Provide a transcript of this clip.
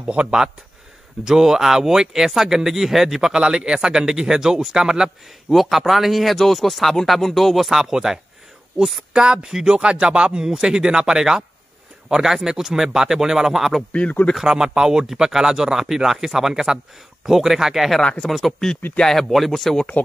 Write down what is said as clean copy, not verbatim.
बहुत बात जो वो एक ऐसा गंदगी है, दीपक कलाल एक ऐसा गंदगी है जो उसका मतलब वो कपड़ा नहीं है जो उसको साबुन टाबुन दो वो साफ हो जाए। उसका वीडियो का जवाब मुंह से ही देना पड़ेगा। और गाइस मैं कुछ बातें बोलने वाला हूं, आप लोग बिल्कुल भी खराब मत पाओ। वो दीपक कलाल जो राखी सावंत के साथ ठोकरे खा के आया है, राखी सावंत उसको पीट पीट के आया है बॉलीवुड से, वो ठोक।